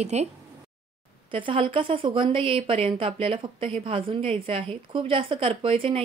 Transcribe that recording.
इथे त्याचा हलकासा सुगंध येईपर्यंत आपल्याला फक्त हे भाजून घ्यायचे आहे. खूप जास्त करपवायचे नाही.